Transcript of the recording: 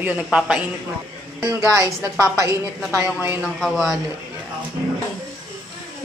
Yun, nagpapainit na. Guys, nagpapainit na tayo ngayon ng kawali. Yan.